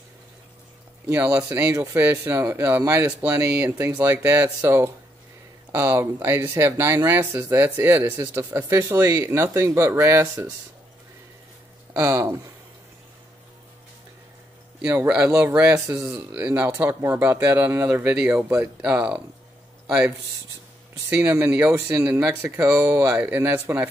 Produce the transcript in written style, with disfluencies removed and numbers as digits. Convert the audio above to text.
You know, less than angelfish, Midas blenny, and things like that. So I just have 9 wrasses. That's it. It's just officially nothing but wrasses. You know, I love wrasses, and I'll talk more about that on another video, but I've seen them in the ocean in Mexico, and that's when I